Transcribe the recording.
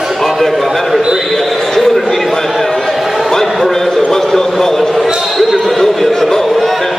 On deck on mat number 3 at 285 pounds, Mike Perez of West Hills College, Richard Segovia of Samoa, mat.